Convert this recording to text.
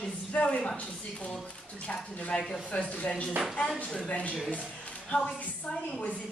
Is very much a sequel to Captain America: First Avengers and to Avengers. How exciting was it?